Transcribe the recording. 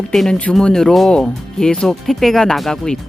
되는 주문으로 계속 택배가 나가고 있고.